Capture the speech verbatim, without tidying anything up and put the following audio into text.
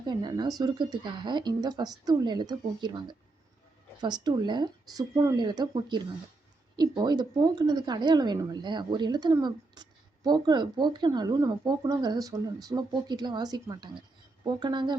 என்னென்னா சுருக்கத்துக்காக இந்த ஃபஸ்ட்டு உள்ள எழுத்தை போக்கிடுவாங்க. ஃபஸ்ட்டு உள்ள சுக்கூன் உள்ள எழுத்தை போக்கிடுவாங்க. இப்போது இதை போக்குனதுக்கு அடையாளம் வேணுமில்ல. ஒரு எழுத்தை நம்ம போக்க போக்கினாலும் நம்ம போக்கணுங்கிறத சொல்லணும். சும்மா போக்கிட்டுலாம் வாசிக்க மாட்டாங்க. போக்கினாங்க.